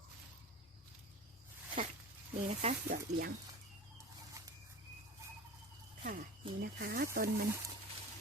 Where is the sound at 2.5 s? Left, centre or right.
Right.